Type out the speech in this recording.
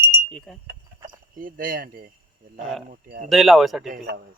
ठीक आहे. ही दहीहंडी आहे. हे लहान मोठी दही लावायसाठी ते. दही लावायचं.